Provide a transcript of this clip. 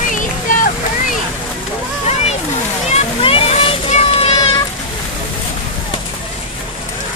Hurry, go, hurry! Hurry, Sophia, where did they go?